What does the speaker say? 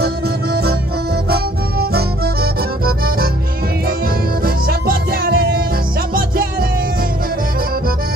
Y zapateare, zapateare.